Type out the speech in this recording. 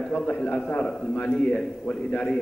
توضح الآثار المالية والإدارية.